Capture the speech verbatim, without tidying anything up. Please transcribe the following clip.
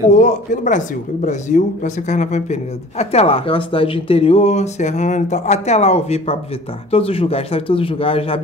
Pelo Brasil. Pelo Brasil, vai ser carnaval em Penedo. Até lá, que é uma cidade de interior, serrana e tal. Até lá eu vi Pabllo Vittar. Todos os lugares, sabe? Todos os lugares. Já.